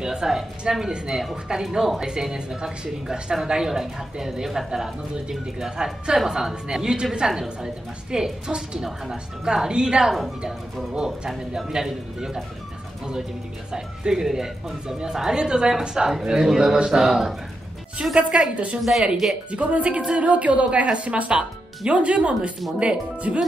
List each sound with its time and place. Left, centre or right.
0.0 s a woman's voice: centre
13.7 s a woman's voice: centre
18.8 s a woman's voice: centre
19.5 s a woman's voice: right